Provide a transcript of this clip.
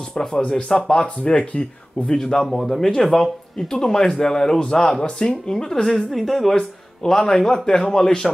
Para fazer sapatos, vê aqui o vídeo da moda medieval, e tudo mais dela era usado. Assim, em 1332, lá na Inglaterra, uma lei chamada